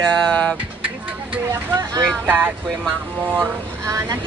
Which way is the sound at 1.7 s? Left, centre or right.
Right.